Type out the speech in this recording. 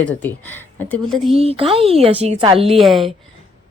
होती आणि ते बोलतात, ही काय अशी चालली आहे.